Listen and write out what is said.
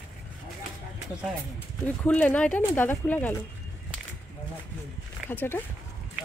তুমি খুললে না এটা? না দাদা খুলে গেল খাঁচাটা।